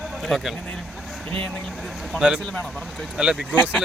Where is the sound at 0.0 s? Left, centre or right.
Centre.